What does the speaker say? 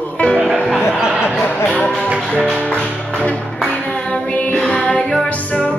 Rena, Rena, you're so